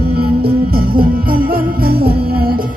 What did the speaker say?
เต้นวนเต้นวนเต้นวน